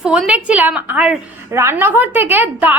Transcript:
Phone দেখছিলাম আর রান্নাঘর থেকে।